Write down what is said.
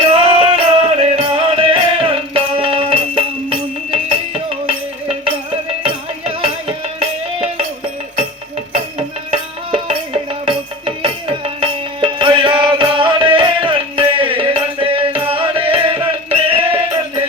நானே நானே நன்னா. முந்தியோரே நாயகனே ஒரு புத்திரனே. ஐயா தானே நன்னே நன்னே நானே நன்னே நன்னே.